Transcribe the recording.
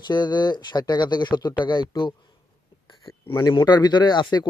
হচ্ছে যে 60 টাকা থেকে 70 টাকা, একটু মানে মোটার ভিতরে আছে।